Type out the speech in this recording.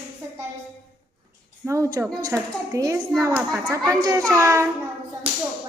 27. 9 चौक 36, 9 पाचा 45. 9 54.